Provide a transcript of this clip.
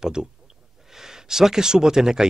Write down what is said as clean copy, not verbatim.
Svake subote neka.